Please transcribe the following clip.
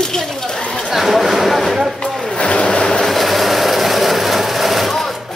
편인 것 같은데.